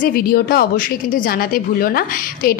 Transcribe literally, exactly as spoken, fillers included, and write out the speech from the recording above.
ভিডিওটা অবশ্যই কিন্তু জানাতে ভুলো না। তো।